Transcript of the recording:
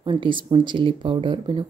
1 teaspoon chilli powder, പിന്നെ.